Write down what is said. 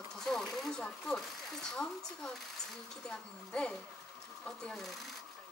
같아서 너무 좋았고, 그래서 다음 주가 제일 기대가 되는데 어때요, 여러분?